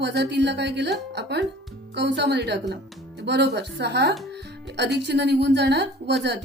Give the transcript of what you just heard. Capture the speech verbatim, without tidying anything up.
वजा तीनला काय केलं आपण? कंसामध्ये टाकलं, बरोबर. सहा अधिक चिन्ह निघून जाणार, वजा.